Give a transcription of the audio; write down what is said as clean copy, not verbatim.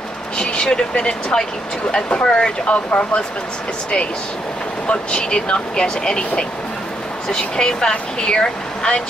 She should have been entitled to a third of her husband's estate, but she did not get anything. So she came back here and